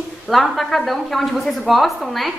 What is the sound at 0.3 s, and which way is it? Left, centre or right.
A woman's voice, centre.